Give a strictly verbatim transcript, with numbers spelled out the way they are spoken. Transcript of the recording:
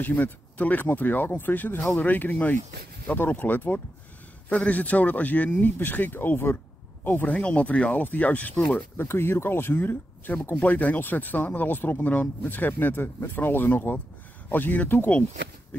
Als je met te licht materiaal komt vissen, dus hou er rekening mee dat daarop gelet wordt. Verder is het zo dat als je niet beschikt over, over hengelmateriaal of de juiste spullen, dan kun je hier ook alles huren. Ze hebben een complete hengelset staan met alles erop en eraan, met schepnetten, met van alles en nog wat. Als je hier naartoe komt, is